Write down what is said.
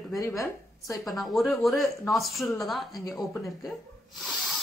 Very well. So இப்போ நான் ஒரு நாஸ்ட்ரில்ல தான் இங்கே ஓப்பன் இருக்கு.